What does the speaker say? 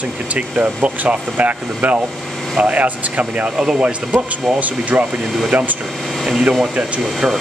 Can take the books off the back of the belt as it's coming out. Otherwise, the books will also be dropping into a dumpster, and you don't want that to occur.